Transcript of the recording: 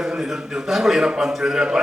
ನಿರ್ಧಾರಗಳು ಏನಪ್ಪಾ ಅಂತ ಹೇಳಿದ್ರೆ ಅಥವಾ.